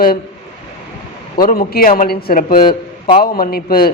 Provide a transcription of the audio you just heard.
ஒரு முக்கிய அமலின் சிறப்பு. பாவ மன்னிப்பு.